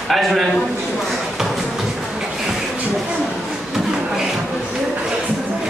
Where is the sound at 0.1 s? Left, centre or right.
Centre.